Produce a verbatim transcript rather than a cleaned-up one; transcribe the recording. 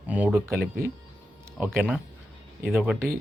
మూడు కలిపి, ఓకేనా? ఇదొకటి.